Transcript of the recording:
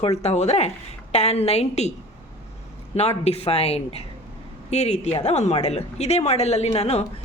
ಕೊಳ್ತಾ ಹೋದರೆ tan 90 not defined. ಈ ರೀತಿಯಾದ ಒಂದು ಮಾಡೆಲ್. ಇದೇ ಮಾಡೆಲಲ್ಲಿ ನಾನು.